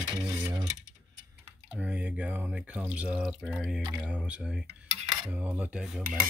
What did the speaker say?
There you go. There you go. And it comes up. There you go. See? So I'll let that go back.